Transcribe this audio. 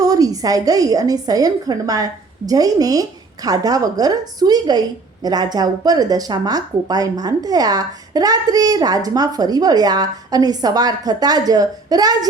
તો રિસાઈ ગઈ અને શયનખંડમાં જઈને ખાધા વગર સૂઈ ગઈ. રાજા ઉપર દશામાં કોપાયમાન થયા. રાત્રે રાજમાં ફરી વળ્યા અને સવાર થતાં જ રાજ.